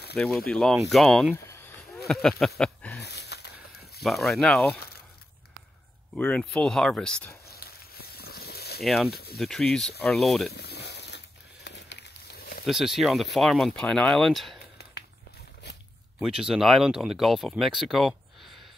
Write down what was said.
They will be long gone. But right now, we're in full harvest and the trees are loaded. This is here on the farm on Pine Island, which is an island on the Gulf of Mexico.